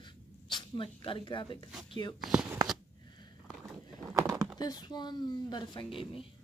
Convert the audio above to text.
I'm like, gotta grab it because it's cute. This one that a friend gave me.